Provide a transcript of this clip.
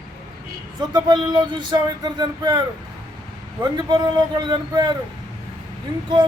సుద్దపల్లిలో చూసాం, ఇద్దరు చనిపోయారు. వంగిపురంలో ఒకళ్ళు చనిపోయారు. ఇంకో